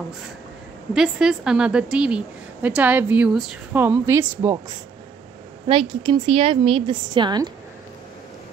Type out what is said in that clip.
This is another TV which I have used from waste box. Like you can see, I have made this stand.